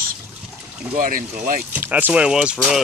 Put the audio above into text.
And go out into the lake. That's the way it was for us.